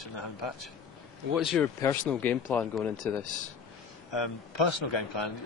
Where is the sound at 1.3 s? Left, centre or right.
Centre.